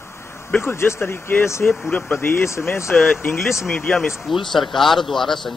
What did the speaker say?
बिल्कुल, जिस तरीके से पूरे प्रदेश में English medium school सरकार द्वारा।